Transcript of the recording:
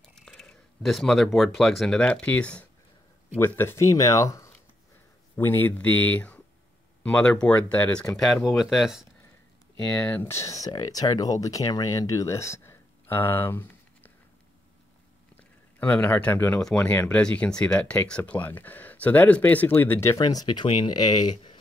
This motherboard plugs into that piece. With the female, we need the motherboard that is compatible with this. And sorry, it's hard to hold the camera and do this. I'm having a hard time doing it with one hand, but as you can see, that takes a plug. So that is basically the difference between a